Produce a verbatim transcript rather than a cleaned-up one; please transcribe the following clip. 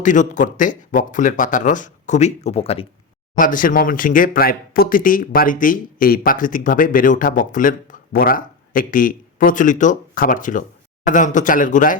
প্রতিরোধ করতে বকফুলের পাতার রস খুবই উপকারী। বাংলাদেশের ময়মনসিংহে প্রায় প্রতিটি বাড়িতেই এই প্রাকৃতিকভাবে বেড়ে ওঠা বকফুলের বড়া একটি প্রচলিত খাবার ছিল। সাধারণত চালের গুঁড়ায়।